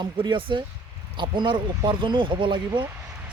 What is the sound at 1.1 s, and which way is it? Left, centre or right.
Speech, right.